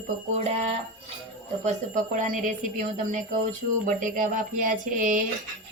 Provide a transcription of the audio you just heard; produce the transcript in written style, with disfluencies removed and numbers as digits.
પકોડા. તો પશુ પકોડાની રેસીપી હું તમને કહું છું. બટેકા બાફ્યા છે.